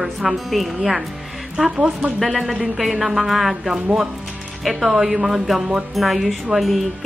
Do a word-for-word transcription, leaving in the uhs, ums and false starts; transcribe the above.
Something, yan. Tapos, magdala na din kayo ng mga gamot. Ito, yung mga gamot na usually